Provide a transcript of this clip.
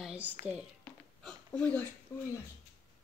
Guys, that, oh my gosh, oh my gosh.